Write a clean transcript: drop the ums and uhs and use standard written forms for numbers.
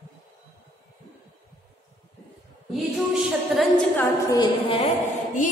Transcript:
ये जो शतरंज का खेल है ये।